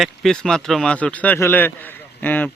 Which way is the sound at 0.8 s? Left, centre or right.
Left.